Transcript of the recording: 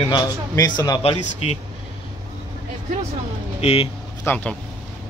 Miejsce na walizki i w tamtą.